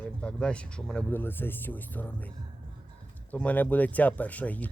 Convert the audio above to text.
Так, да, якщо в мене буде лице з цієї сторони, то в мене буде ця перша гілка.